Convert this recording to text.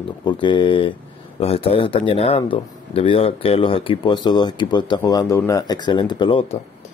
Porque los estadios se están llenando debido a que los equipos, estos dos equipos están jugando una excelente pelota.